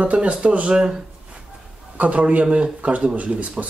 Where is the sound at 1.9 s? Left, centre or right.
Right.